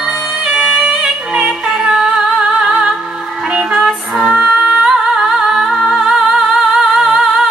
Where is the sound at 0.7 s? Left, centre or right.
Right.